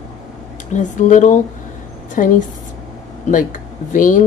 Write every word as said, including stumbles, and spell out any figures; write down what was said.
It has little tiny like veins.